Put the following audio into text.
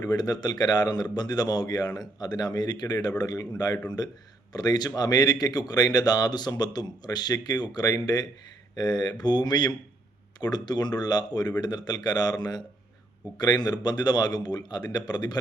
ഒരു വെടിനിർത്തൽ കരാർ നിർബന്ധിതമാവുകയാണ്. അതിന് അമേരിക്കയുടെ ഇടപെടലുകൾ ഉണ്ടായിട്ടുണ്ട്. പ്രത്യേകിച്ചും അമേരിക്കയ്ക്ക് ഉക്രൈന്റെ ധാതു സമ്പത്തും റഷ്യയ്ക്ക് ഉക്രൈന്റെ ഭൂമിയും കൊടുത്തുകൊണ്ടുള്ള ഒരു വെടിനിർത്തൽ കരാറിന് ഉക്രൈൻ നിർബന്ധിതമാകുമ്പോൾ അതിന്റെ പ്രതിഫലം.